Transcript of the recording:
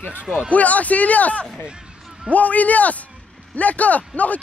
Goeie actie, Ilias. Wow, Ilias. Lekker. Nog een